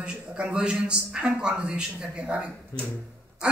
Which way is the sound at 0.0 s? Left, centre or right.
Centre.